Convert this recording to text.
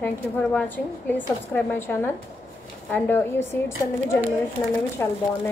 Thank you for watching. Please subscribe my channel. And ఈ seeds అనేవి, germination అనేవి చాలా బాగున్నాయి.